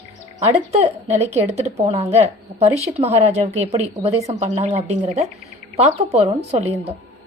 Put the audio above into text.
அடுத்த நிலைக்கு எடுத்துட்டு போனாங்க, பரீட்சித் மகாராஜாவுக்கு எப்படி உபதேசம் பண்ணாங்க அப்படிங்கிறத பார்க்க போறோம்னு சொல்லியிருந்தோம்.